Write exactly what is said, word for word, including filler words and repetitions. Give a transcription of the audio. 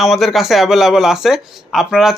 আমাদের কাছে অ্যাভেলেবল আছে। আপনারা।